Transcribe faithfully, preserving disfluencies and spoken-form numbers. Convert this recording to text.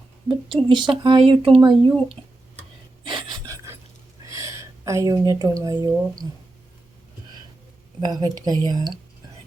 Ba't yung isa ayaw tumayo? Ayaw niya tumayo. Bakit kaya?